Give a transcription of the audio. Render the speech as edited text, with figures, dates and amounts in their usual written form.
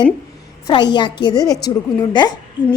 Fry ആക്കിയത് വെച്ച് കൊടുക്കുന്നുണ്ട്. ഇനി